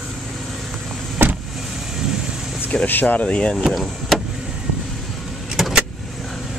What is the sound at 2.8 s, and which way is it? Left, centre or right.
Speech, left.